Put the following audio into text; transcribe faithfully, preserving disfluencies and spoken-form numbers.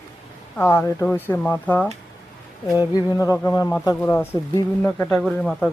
আর এটা হচ্ছে মাথা, বিভিন্ন রকমের মাথাগুলো আছে, বিভিন্ন ক্যাটাগরির মাথা।